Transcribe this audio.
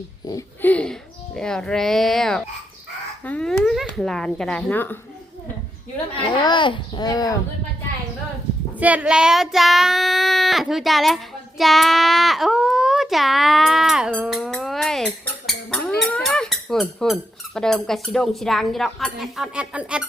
แล้วแล้ว หลานก็ได้เนาะ อยู่น้ำอาย เอ้ยเออ เอาเงินมาจ่ายเด้อ เสร็จแล้วจ้า ทูจ้าแล้วจ้า โอ้จ้าโอ้ย พุ่นพุ่นประเดิมกับสีดงสีดังอยู่ดอกออนแอดออนแอดออนแอด